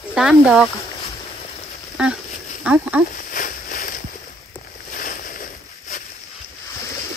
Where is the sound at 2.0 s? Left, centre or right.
Centre.